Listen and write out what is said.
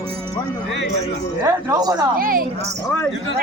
A Draupada.